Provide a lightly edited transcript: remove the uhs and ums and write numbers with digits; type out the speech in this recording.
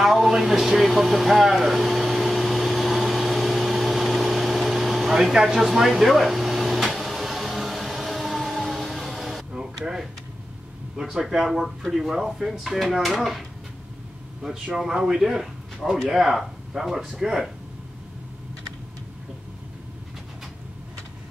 Following the shape of the pattern. I think that just might do it. Okay. Looks like that worked pretty well. Finn, stand on up. Let's show them how we did. Oh yeah, that looks good.